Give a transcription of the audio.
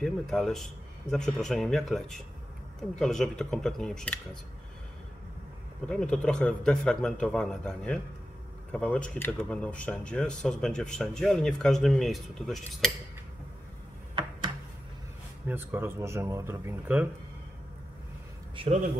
Sypiemy talerz, za przeproszeniem, jak leci. Temu talerzowi to kompletnie nie przeszkadza. Podamy to trochę w defragmentowane danie. Kawałeczki tego będą wszędzie, sos będzie wszędzie, ale nie w każdym miejscu, to dość istotne. Mięsko rozłożymy odrobinkę. Środek.